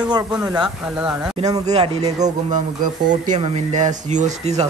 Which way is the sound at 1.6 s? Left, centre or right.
Right.